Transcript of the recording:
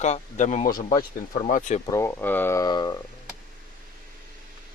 Де ми можемо бачити інформацію про.